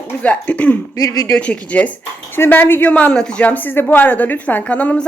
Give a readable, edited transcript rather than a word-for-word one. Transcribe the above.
Güzel bir video çekeceğiz. Şimdi ben videomu anlatacağım. Siz de bu arada lütfen kanalımıza